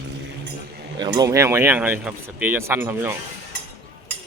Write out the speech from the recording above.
ครับลมแห้งมาแห้งครับสเตย์จะสั้นครับพี่น้อง